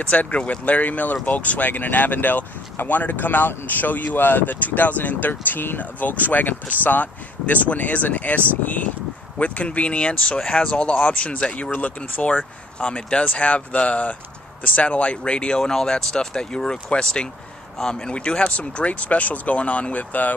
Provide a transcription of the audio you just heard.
It's Edgar with Larry Miller Volkswagen in Avondale. I wanted to come out and show you the 2013 Volkswagen Passat. This one is an SE with convenience, so it has all the options that you were looking for. It does have the satellite radio and all that stuff that you were requesting. And we do have some great specials going on with